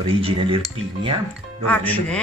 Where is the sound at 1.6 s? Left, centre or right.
Centre.